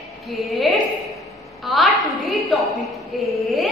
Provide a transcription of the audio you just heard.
Kids, our today topic is